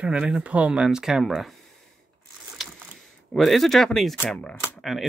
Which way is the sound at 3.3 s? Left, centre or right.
Centre.